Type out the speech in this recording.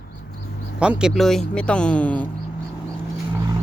พร้อมเก็บเลยไม่ต้อง